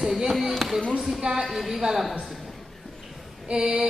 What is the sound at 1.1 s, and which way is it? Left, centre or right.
Speech, centre.